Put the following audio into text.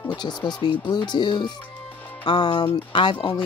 which is supposed to be Bluetooth. I've only